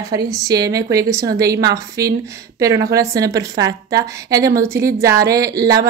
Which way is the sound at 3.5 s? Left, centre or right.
Right.